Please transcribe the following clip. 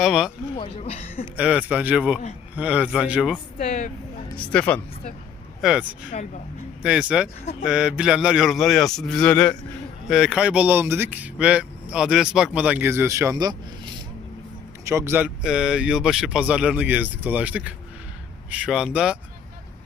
Ama Bu mu acaba? Evet, bence bu. Evet, bence bu. Stefan. Stefan. Stefan. Evet. Galiba. Neyse. Bilenler yorumlara yazsın. Biz öyle kaybolalım dedik ve adres bakmadan geziyoruz şu anda. Çok güzel yılbaşı pazarlarını gezdik, dolaştık. Şu anda.